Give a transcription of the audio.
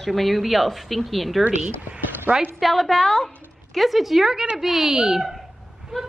When you be all stinky and dirty. Right, Stella Belle? Guess what you're gonna be?